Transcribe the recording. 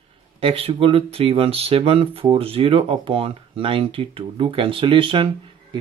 X equal to 31740 upon 92. Do cancellation.